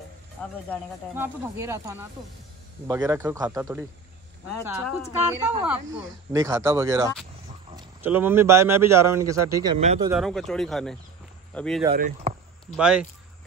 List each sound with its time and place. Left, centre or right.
0.7 s a man's voice: centre
10.2 s speech: centre
11.9 s speech: right
12.7 s speech: centre